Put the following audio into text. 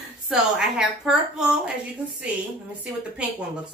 So I have purple, as you can see. Let me see what the pink one looks